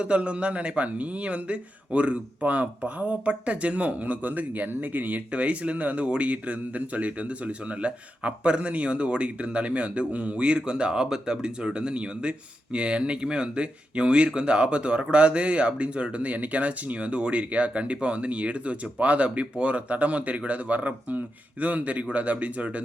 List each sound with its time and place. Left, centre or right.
0.0 s speech: right
2.4 s speech: right
5.3 s speech: right